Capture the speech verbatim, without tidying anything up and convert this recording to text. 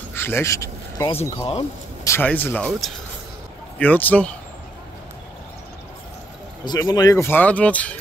Schlecht. Gas im K. Scheiße laut. Ihr hört's noch. Was immer noch hier gefeiert wird.